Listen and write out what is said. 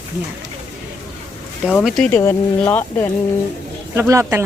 เนี่ย เดี๋ยวแม่ตุ้ยเดินเลาะเดิน รอบๆตลาด